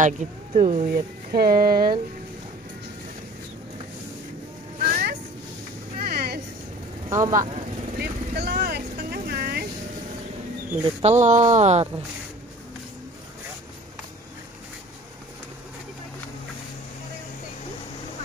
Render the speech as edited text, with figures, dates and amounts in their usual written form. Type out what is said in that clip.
Gitu ya kan. Mas, Mas. Oh, Mbak. Beli telur setengah, Mas. Beli telur.